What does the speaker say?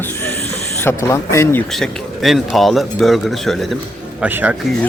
Satılan en yüksek, en pahalı burger'ı söyledim. Aşağı yukarı.